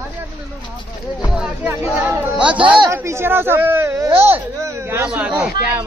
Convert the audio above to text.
बस पीछे रहो सब। क्या बात है, क्या।